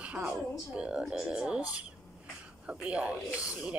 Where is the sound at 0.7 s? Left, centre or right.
Centre.